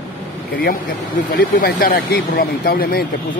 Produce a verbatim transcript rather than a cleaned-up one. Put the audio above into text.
Queríamos que Luis Felipe iba a estar aquí, pero lamentablemente puso